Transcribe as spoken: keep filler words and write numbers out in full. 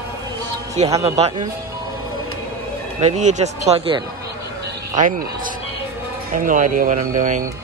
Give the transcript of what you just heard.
Do you have a button? Maybe you just plug in. I'm, I have no idea what I'm doing.